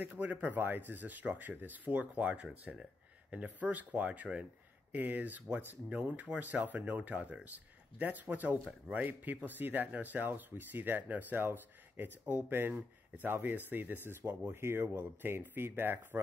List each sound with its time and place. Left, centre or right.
0.0 s speech: right